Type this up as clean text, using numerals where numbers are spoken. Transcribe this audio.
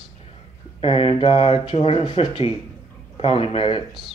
and 250 polymagnets.